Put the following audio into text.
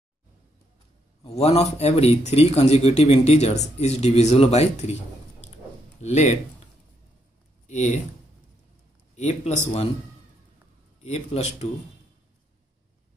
One of every three consecutive integers is divisible by 3. Let a, a plus 1, a plus 2.